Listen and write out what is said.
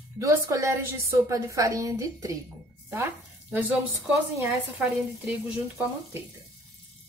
2 colheres de sopa de farinha de trigo, tá? Nós vamos cozinhar essa farinha de trigo junto com a manteiga.